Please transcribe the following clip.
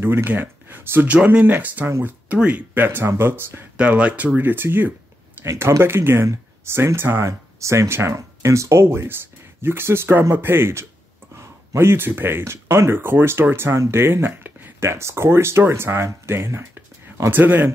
Do it again. So join me next time with 3 bedtime books that I like to read it to you. And come back again, same time, same channel. And as always, you can subscribe my page, my YouTube page, under Corey Storytime Day and Night. That's Corey Storytime Day and Night. Until then,